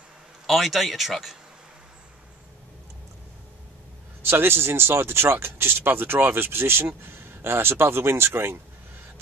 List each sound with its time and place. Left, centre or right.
0.5 s speech: centre
4.3 s speech: right